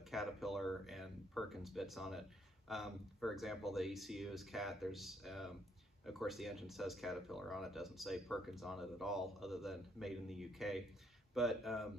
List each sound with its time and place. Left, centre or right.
0.1 s speech: centre